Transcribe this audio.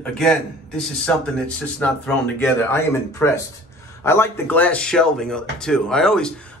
Again, this is something that's just not thrown together. I am impressed. I like the glass shelving too. I always